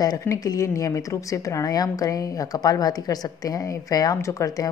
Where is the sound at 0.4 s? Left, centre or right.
Left.